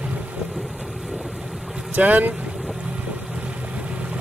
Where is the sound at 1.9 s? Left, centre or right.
Right.